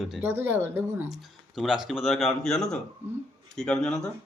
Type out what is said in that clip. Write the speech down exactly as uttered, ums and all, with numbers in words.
যত যাবো দেবো না। তোমার আইসক্রিম দেওয়ার কারণ কি জানো তো? হুম? কি কারণ জানো তো?